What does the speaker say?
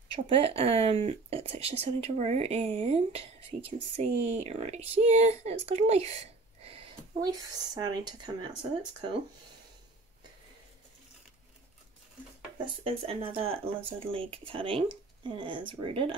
Chop it. It's actually starting to root, and if you can see right here, it's got a leaf. A leaf starting to come out, so that's cool. This is another lizard leg cutting, and it is rooted.